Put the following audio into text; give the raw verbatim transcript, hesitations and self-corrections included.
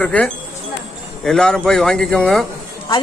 இருக்கு. எல்லாரும் போய் வாங்கிக்கோங்க.